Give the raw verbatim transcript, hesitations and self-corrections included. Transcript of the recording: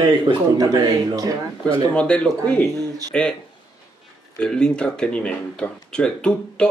È questo Conta modello? parecchio, eh. Questo modello qui Amici. È l'intrattenimento, cioè tutto.